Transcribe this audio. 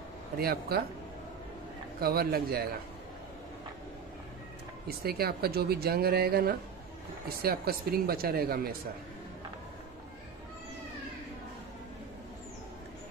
और ये आपका कवर लग जाएगा। इससे क्या आपका जो भी जंग रहेगा ना, इससे आपका स्प्रिंग बचा रहेगा हमेशा।